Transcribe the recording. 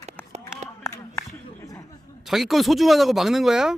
자기 건 소중하다고 막는 거야?